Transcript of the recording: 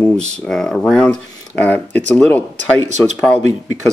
Moves around. It's a little tight, so it's probably because